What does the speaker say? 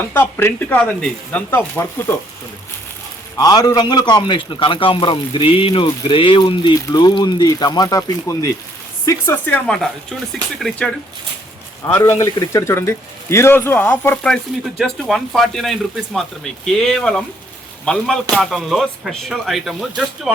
అంతా ప్రింట్ కాదండి, ఇదంతా వర్క్తో. చూడండి, ఆరు రంగుల కాంబినేషన్. కనకాంబరం, గ్రీన్, గ్రే ఉంది, బ్లూ ఉంది, టమాటా పింక్ ఉంది. సిక్స్ వస్తాయి అనమాట. చూడండి, సిక్స్ ఇక్కడ ఇచ్చాడు, ఆరు రంగులు ఇక్కడ ఇచ్చాడు చూడండి. ఈ రోజు ఆఫర్ ప్రైస్ మీకు జస్ట్ ₹149 మాత్రమే. కేవలం మల్మల్ కాటన్ లో special item just.